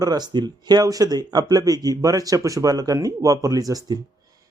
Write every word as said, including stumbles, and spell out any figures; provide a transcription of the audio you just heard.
असतील, हे औषधे आपल्यापैकी बऱ्याचशा पशुपालकांनी वापरलीच असतील.